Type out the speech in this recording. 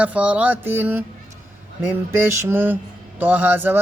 ফারাতিন, মিম পেশ মু, তহা।